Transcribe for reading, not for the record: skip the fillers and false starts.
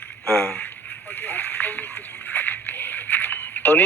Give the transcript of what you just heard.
Toni.